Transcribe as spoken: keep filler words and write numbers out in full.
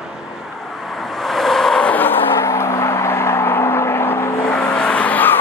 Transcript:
(no speech)